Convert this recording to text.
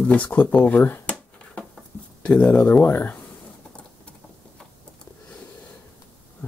This clip over to that other wire.